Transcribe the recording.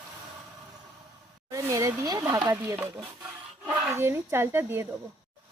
নেড়ে দিয়ে ঢাকা দিয়ে দেবো। বিরিয়ানির চালটা দিয়ে দেবো।